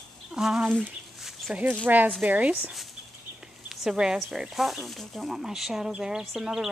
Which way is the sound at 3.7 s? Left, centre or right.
Centre.